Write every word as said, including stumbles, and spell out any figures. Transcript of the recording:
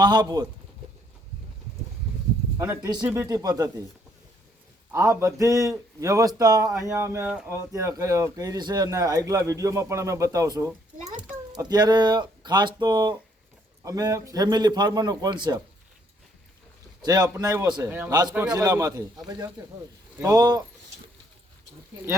મહાભૂત અને ટીસીબીટી પદ્ધતિ, આ બધી વ્યવસ્થા અહીંયા અમે અત્યારે ક- કરી છે અને આગલા વિડીયોમાં પણ અમે બતાવશું. અત્યારે ખાસ તો અમે ફેમિલી ફાર્મરનો કોન્સેપ્ટ જે અપનાવ્યો છે રાજકોટ જિલ્લામાંથી, તો.